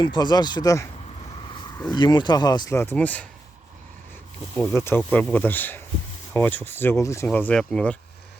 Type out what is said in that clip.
Pazar, şu da yumurta hasılatımız. Burada tavuklar bu kadar. Hava çok sıcak olduğu için fazla yapmıyorlar.